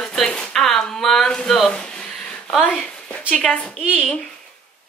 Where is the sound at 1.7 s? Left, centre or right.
Centre.